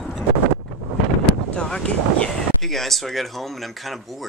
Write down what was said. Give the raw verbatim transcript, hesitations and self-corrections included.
And the target, yeah. Hey guys, so I got home and I'm kind of bored.